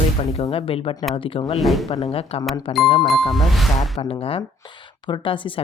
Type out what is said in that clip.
பண்ணிக்கோங்க, bell button அழுத்திக்கோங்க, like பண்ணுங்கள், comment பண்ணுங்கள், மறக்காமல் ஷேர் பண்ணுங்கள். புரட்டாசி.